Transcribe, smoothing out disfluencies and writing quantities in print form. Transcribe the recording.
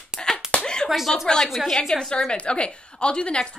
We both were like, we can't give sermons. Okay, I'll do the next